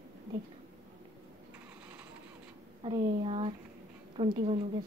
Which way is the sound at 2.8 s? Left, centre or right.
Right.